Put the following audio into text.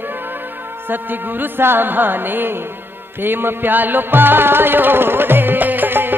सतगुरु सा म्हाने प्रेम प्यालो पायो रे।